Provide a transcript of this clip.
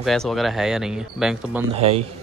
Cash वगैरह है या नहीं है। बैंक तो बंद है ही।